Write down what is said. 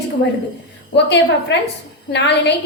வருது. ஓகேவா friends? 4 nightie.